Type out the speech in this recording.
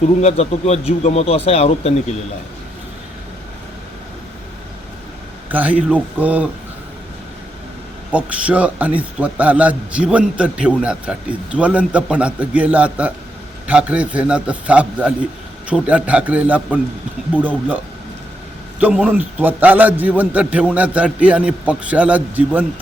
तुरुंगात जातो किंवा जीव गमावतो असा आरोप त्यांनी केलेला आहे. काही लोक पक्ष आणि स्वतःला जिवंत ठेवण्यासाठी ज्वलंतपणात गेला. आता ठाकरे सेना तर साफ झाली, छोट्या ठाकरेला पण बुडवलं, तर म्हणून स्वतःला जिवंत ठेवण्यासाठी आणि पक्षाला जिवंत.